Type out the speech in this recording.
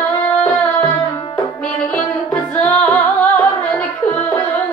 Men intizorni.